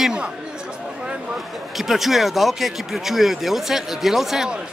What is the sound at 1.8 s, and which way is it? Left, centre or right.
Speech, centre.